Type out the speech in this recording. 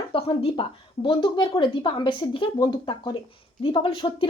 তখন দীপা বন্দুক বের করে দীপা আম্বেশের দিকে বন্দুক তাক করে। দীপা বলে, সত্যি।